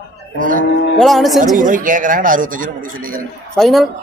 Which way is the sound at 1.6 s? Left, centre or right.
Right.